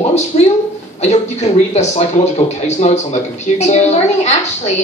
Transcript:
Almost real? And you can read their psychological case notes on their computer. You're learning actually.